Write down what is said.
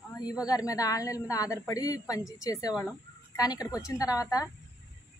EO గారి మీద, online మీద ఆధారపడి పని చేసేవాళ్ళం. కానీ ఇక్కడికి వచ్చిన తర్వాత.